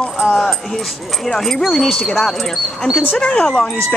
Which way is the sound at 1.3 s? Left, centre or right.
Centre.